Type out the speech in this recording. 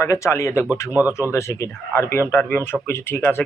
আগে চালিয়ে দেখবো ঠিকমতো চলতেছে কিনা, আরপিএম টারপিএম সব কিছু ঠিক আছে।